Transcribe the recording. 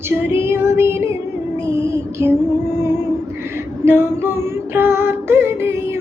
ചൊരിയുവിനെന്നേക്കും. നോമ്പും പ്രാർത്ഥനയും.